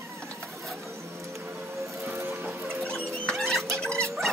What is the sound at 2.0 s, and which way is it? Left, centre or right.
Printer, right.